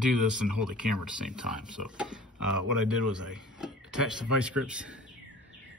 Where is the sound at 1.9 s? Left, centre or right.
Centre.